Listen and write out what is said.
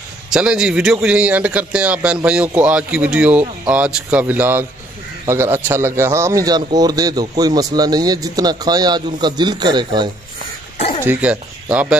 चलें जी, वीडियो को यहीं एंड करते हैं। आप बहन भाइयों को आज की वीडियो, आज का व्लॉग अगर अच्छा लगा, हाँ अम्मी जान को और दे दो, कोई मसला नहीं है, जितना खाएं आज उनका दिल करे खाएं, ठीक है। आप।